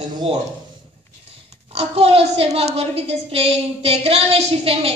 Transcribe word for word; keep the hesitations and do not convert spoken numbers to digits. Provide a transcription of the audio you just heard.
And war. Acolo se va vorbi despre integrale și femei.